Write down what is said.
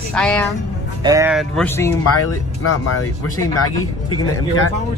I am. And we're seeing Miley, not Miley, we're seeing Maggie taking the MCAT.